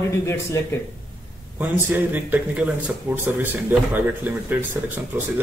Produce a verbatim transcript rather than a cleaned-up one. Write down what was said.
Did you get selected? O M C I Rig Technical and Support Service India Private Limited selection procedure.